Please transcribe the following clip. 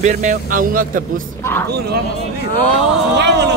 Verme a un octopus. Vamos a subir. Subámoslo.